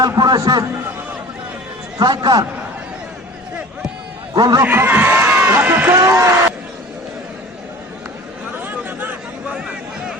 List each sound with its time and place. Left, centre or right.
0.0 s a man's voice: right
2.0 s a man's voice: right
4.4 s speech: right
4.6 s speech: right
5.9 s speech: right
8.6 s chatter: right
9.6 s a sound: centre